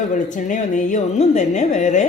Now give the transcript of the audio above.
വെളിച്ചെണ്ണയോ നെയ്യോ ഒന്നും തന്നെ വേറെ.